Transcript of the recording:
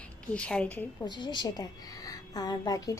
কি শাড়ি টাড়ি পৌঁছেছে সেটা। আর বাকিটা।